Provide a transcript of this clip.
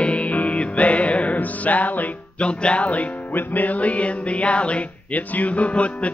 Hey there, Sally, don't dally with Millie in the alley. It's you who put the